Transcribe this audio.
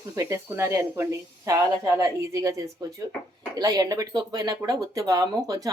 పెట్టేసుకున్నారే అనుకోండి, చాలా చాలా ఈజీగా చేసుకోవచ్చు. ఇలా ఎండబెట్టుకోకపోయినా కూడా ఉత్తి వాము కొంచెం.